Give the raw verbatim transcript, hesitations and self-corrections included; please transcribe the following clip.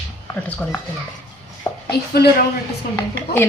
ಲಟ್ಟಿಸ್ಕೊಂಡಿರ್ತೀನಿ ನೋಡಿ. ಈಗ full round ಇಟ್ಟಿಸ್ಕೊಂತೇನೆ.